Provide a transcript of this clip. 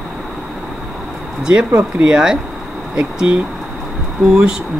যে প্রক্রিয়ায় একটি কোষ